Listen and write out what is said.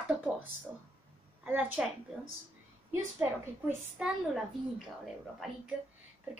Posto alla Champions. Io spero che quest'anno la vinca l'Europa League, perché